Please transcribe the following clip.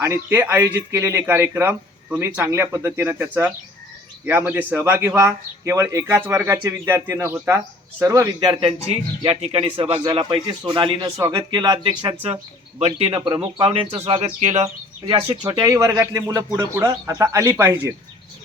आणि ते आयोजित केलेले कार्यक्रम तुम्ही चांगल्या पद्धतीनं त्याचं यामध्ये सहभागी व्हा. केवळ एकाच वर्गाचे विद्यार्थी न होता सर्व विद्यार्थ्यांची या ठिकाणी सहभाग झाला पाहिजे. सोनालीनं स्वागत केलं अध्यक्षांचं, बंटीनं प्रमुख पाहुण्यांचं स्वागत केलं. म्हणजे असे छोट्याही वर्गातले मुलं पुढं पुढं आता आली पाहिजेत.